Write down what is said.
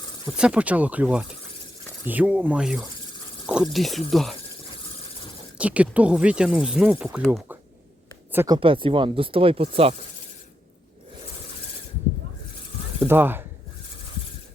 Оце почало клювати. Йо-майо, ходи сюди. Тільки того витягнув, знов покльовка. Це капець, Іван, доставай подсак. Да.